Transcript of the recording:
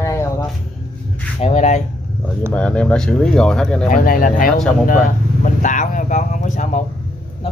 Đây rồi con. Thẹo ở đây. Rồi, nhưng mà anh em đã xử lý rồi hết anh em. Thẹo này là thẹo mình tạo nha con, không có sợ mục.